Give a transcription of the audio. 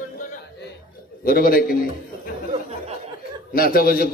बरोबर आहे की नाही? नाथाबाजी.